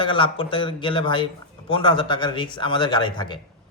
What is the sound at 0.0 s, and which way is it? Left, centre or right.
Speech, centre.